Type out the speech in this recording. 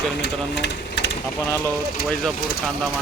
तर मित्रांनो, आपण आलो आहोत वैजापूर कांदा.